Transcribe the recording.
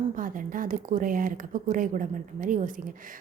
பாதம்டா அது குறையாக இருக்குது. அப்போ குறை குடம்ன்ற மாதிரி யோசிங்க.